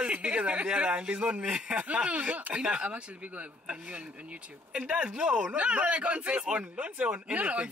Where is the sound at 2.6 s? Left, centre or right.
Centre.